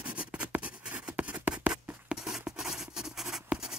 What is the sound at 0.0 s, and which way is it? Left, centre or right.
Writing, right.